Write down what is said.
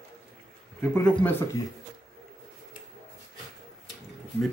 Não sei por onde eu começo aqui. Vou comer.